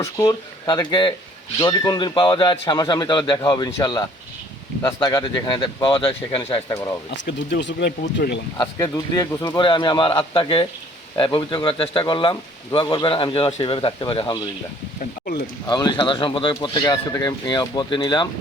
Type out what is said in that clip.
ঘুষখোর, তাদেরকে যদি কোনোদিন পাওয়া যায় সামনাসামনি তাহলে দেখা হবে ইনশাল্লাহ। রাস্তাঘাটে যেখানে পাওয়া যায় সেখানে শায়েস্তা করা হবে। আজকে দুধ দিয়ে গোসল করে আমি পবিত্র হয়ে গেলাম। আজকে দুধ দিয়ে গোসল করে আমি আমার আত্মাকে পবিত্র করার চেষ্টা করলাম। দোয়া করবেন আমি যেন সেইভাবে থাকতে পারি, আলহামদুলিল্লাহ। করলেন। আওয়ামী লীগ সাধারণ সম্পাদকের পদ থেকে আজকে থেকে আমি অব্যাহতি নিলাম।